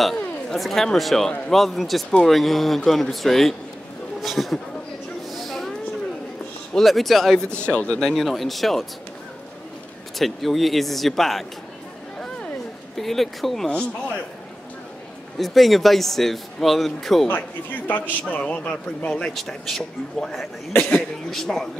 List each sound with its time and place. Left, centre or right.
0.0 s speech: centre
2.0 s speech: centre
2.3 s speech: centre
5.3 s a sound: centre
6.7 s speech: centre
8.1 s speech: centre
10.1 s speech: centre
12.9 s speech: centre
13.7 s speech: centre
15.3 s speech: centre
17.8 s a man's voice: left; by 20.4 s centre
20.7 s speech: left
21.3 s speech: centre